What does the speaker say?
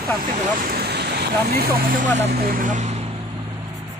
30ครับ ลำนี้ส่งมาจังหวัดลำพูนนะครับ